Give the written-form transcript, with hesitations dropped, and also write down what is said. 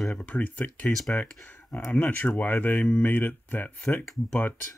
We have a pretty thick case back. I'm not sure why they made it that thick, but